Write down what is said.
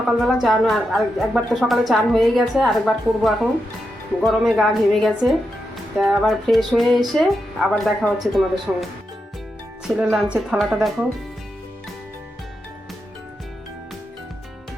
সকালবেলা চান, আর একবার তো সকালে চান হয়ে গেছে, আরেকবার করবো এখন। গরমে গা ঘেমে গেছে, তা আবার ফ্রেশ হয়ে এসে আবার দেখা হচ্ছে তোমাদের সঙ্গে। ছেলের লাঞ্চের থালাটা দেখো।